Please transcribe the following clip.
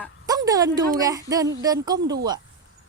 ต้องเดินดูไง เดินเดินก้มดูอ่ะ